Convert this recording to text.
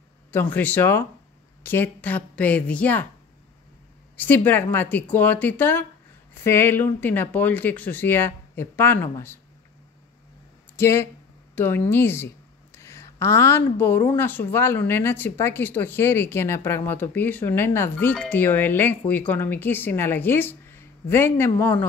Τον χρυσό και τα παιδιά. Στην πραγματικότητα θέλουν την απόλυτη εξουσία επάνω μας. Και τονίζει, αν μπορούν να σου βάλουν ένα τσιπάκι στο χέρι και να πραγματοποιήσουν ένα δίκτυο ελέγχου οικονομικής συναλλαγής, δεν είναι μόνο